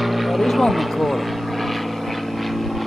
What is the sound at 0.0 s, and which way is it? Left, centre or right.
Vehicle, centre.